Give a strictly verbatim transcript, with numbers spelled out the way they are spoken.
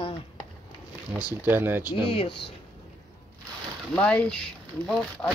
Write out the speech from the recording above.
Nossa internet, né, mãe? Isso. Mas vou.